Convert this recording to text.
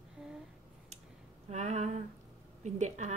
Ah, wenn der